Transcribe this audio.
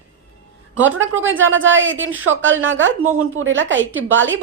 ঘটনাক্রমে জানা যায়, এদিন সকাল নাগাদ মোহনপুর এলাকায় একটি বালি